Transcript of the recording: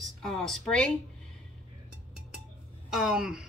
spray.